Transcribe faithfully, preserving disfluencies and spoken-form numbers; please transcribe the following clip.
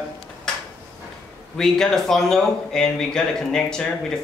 We got a funnel and we got a connector with the